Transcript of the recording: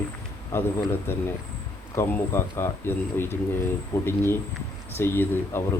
അതുപോലെ തന്നെ കമ്മുകാക്ക എന്ന് കൊടിഞ്ഞി സയ്യിദ് അവർ.